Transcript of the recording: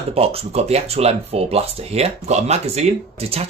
The box, we've got the actual M4 blaster here. We've got a magazine, detachable.